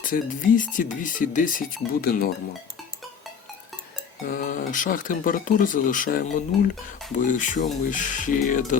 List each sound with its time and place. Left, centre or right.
0.0 s speech: left
4.3 s speech: left